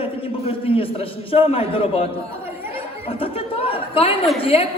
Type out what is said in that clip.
Ні бо ти ні страшні. Що май до роботи? А та ти так. Файно, дякую.